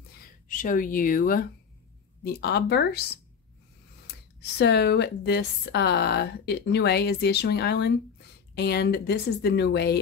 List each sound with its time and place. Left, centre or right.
0.5 s speech: left
4.1 s speech: left